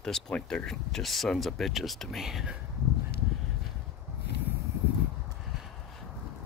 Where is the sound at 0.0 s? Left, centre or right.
Centre.